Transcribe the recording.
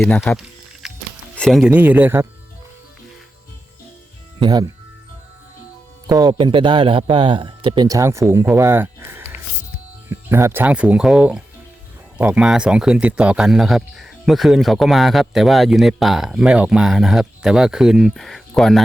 นะครับ เสียงอยู่นี่อยู่เลยครับ นี่ครับ ก็เป็นไปได้แหละครับว่าจะเป็นช้างฝูง เพราะว่านะครับ ช้างฝูงเขาออกมา2 คืนติดต่อกันแล้วครับ เมื่อคืนเขาก็มาครับ แต่ว่าอยู่ในป่าไม่ออกมานะครับ แต่ว่าคืนก่อนนั้น